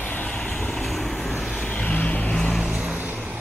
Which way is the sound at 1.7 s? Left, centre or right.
Left.